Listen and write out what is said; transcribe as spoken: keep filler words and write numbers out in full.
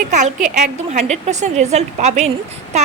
কালকে একদম hundred percent result পাবেন। তা।